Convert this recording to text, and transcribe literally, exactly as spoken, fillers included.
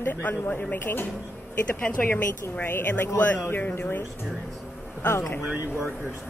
On what you're making? It depends what you're making, right? And like what Well, no, it depends on you're doing. Your experience. Depends Oh, okay. on where you work, your experience.